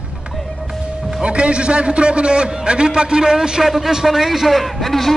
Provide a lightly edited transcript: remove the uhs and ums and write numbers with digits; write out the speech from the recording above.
Oké, ze zijn vertrokken hoor. En wie pakt hier de holeshot? Het is Van Hees hoor. En die zien.